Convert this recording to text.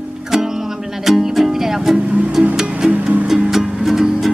Kalau mau ngambil nada tinggi berarti dari aku.